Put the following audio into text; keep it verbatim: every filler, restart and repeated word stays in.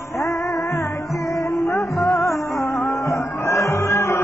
هاك النهار.